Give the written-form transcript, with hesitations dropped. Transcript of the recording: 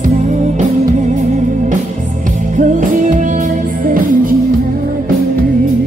Close your eyes and you might believe.